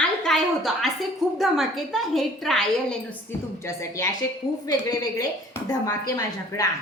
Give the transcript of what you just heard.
काय होतं, असे खूप धमाके ना, हे ट्रायल आहे नुसती तुमच्यासाठी. असे खूप वेगळे वेगळे धमाके माझ्याकडे आहेत.